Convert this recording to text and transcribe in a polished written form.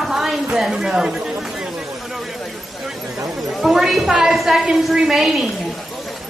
Behind them, though. 45 seconds remaining.